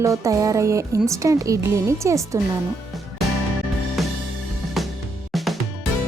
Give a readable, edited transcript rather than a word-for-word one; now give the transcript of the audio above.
తయారయ్యే ఇన్స్టెంట్ ఇడ్లీని చేస్తున్నాను.